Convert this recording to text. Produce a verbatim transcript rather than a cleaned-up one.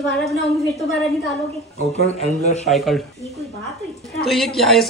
दोबारा बनाऊंगी फिर दोबारा निकालोगे। Open endless cycle. ये कोई बात हुई? तो ये क्या है?